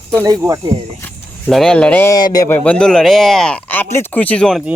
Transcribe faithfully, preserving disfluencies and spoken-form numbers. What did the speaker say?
તો નહીં ગોઠે રે. લડે લડે બે ભાઈ બંધુ લડે, આટલી જ ખુશી જોણતી.